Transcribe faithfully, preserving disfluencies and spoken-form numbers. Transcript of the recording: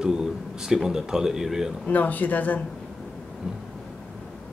To sleep on the toilet area? No, No, she doesn't. Mm.